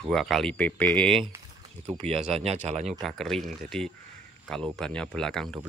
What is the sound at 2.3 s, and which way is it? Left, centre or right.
Speech, right.